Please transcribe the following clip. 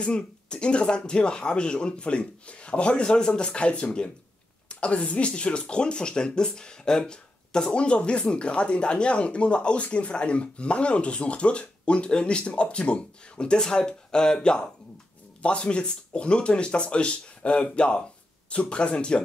Diesem interessanten Thema habe ich Euch unten verlinkt. Aber heute soll es um das Calcium gehen. Aber es ist wichtig für das Grundverständnis, dass unser Wissen gerade in der Ernährung immer nur ausgehend von einem Mangel untersucht wird und nicht im Optimum. Und deshalb war es für mich jetzt auch notwendig, das Euch zu präsentieren.